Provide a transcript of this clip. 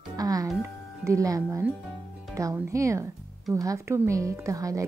and the lemon down here. You have to make the highlight.